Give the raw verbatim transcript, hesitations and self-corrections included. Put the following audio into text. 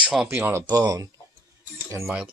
Chomping on a bone, and my